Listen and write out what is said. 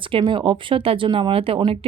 আজকে আমি অবসর, তার জন্য আমার হাতে অনেকটা।